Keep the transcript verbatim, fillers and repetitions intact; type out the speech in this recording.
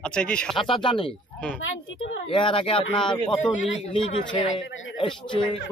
আচ্ছা, কি সাঁতার জানে? এর আগে আপনার কত লিগ গেছে এসছে।